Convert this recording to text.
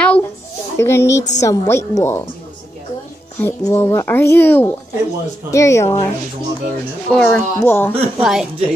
Now you're gonna need some white wool. White wool, where are you? There you are. Or wool, but.